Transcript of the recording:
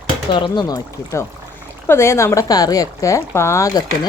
തുറന്ന് നോക്കിട്ടോ. അപ്പോൾ അതേ നമ്മുടെ കറിയൊക്കെ പാകത്തിന്.